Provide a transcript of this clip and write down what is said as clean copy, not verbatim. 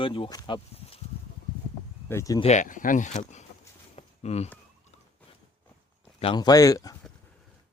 ดินอยู่ครับ ได้กินแท้นั่นครับ หลังไฟ